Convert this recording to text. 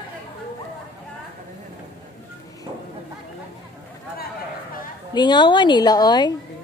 Lingawan nila oy.